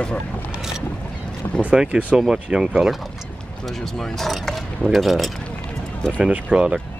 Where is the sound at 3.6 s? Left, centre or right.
Centre.